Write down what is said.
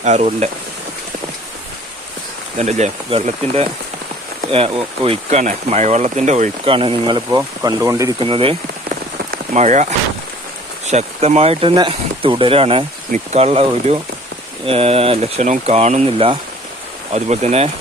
ആ റോഡിന്റെ ഇതുണ്ടല്ലേ, വെള്ളത്തിന്റെ ഒഴുക്കാണ്, മഴവെള്ളത്തിന്റെ ഒഴുക്കാണ് നിങ്ങളിപ്പോൾ കണ്ടുകൊണ്ടിരിക്കുന്നത്. മഴ ശക്തമായിട്ട് തന്നെ തുടരാണ്, നിൽക്കാനുള്ള ഒരു ലക്ഷണവും കാണുന്നില്ല. അതുപോലെ തന്നെ.